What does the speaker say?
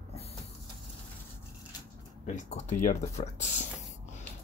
El costillar de Fritz.